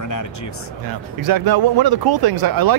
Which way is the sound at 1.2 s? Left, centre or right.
Right.